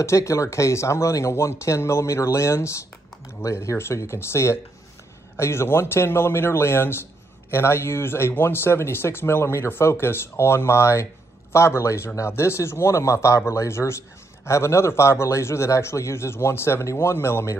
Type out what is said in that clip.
Particular case, I'm running a 110 millimeter lens. I'll lay it here so you can see it. I use a 110 millimeter lens and I use a 176 millimeter focus on my fiber laser. Now, this is one of my fiber lasers. I have another fiber laser that actually uses 171 millimeter.